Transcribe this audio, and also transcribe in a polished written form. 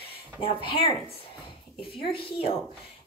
Now parents, if your heel